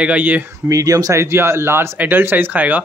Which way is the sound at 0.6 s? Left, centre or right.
Right.